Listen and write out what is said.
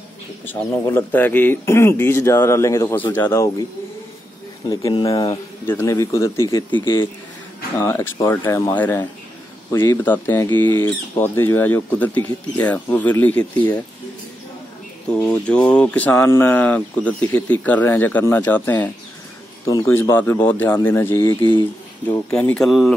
तो किसानों को लगता है कि बीज ज़्यादा डालेंगे तो फसल ज़्यादा होगी, लेकिन जितने भी कुदरती खेती के एक्सपर्ट हैं, माहिर हैं, वो यही बताते हैं कि पौधे जो है, जो कुदरती खेती है वो विरली खेती है। तो जो किसान कुदरती खेती कर रहे हैं या करना चाहते हैं तो उनको इस बात पे बहुत ध्यान देना चाहिए कि जो केमिकल।